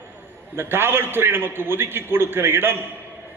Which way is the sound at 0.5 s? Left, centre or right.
Right.